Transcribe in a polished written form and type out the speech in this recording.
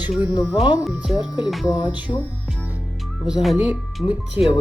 Чи видно вам в дзеркалі, бачу взагалі миттєво.